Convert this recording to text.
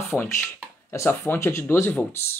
Fonte. Essa fonte é de 12 volts.